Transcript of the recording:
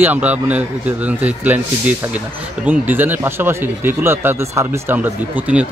আমরা মানে ক্লায়েন্টকে দিয়ে থাকি না, এবং ডিজাইনের পাশাপাশি রেগুলার তাদের সার্ভিসটা আমরা দিই প্রতিনিয়ত।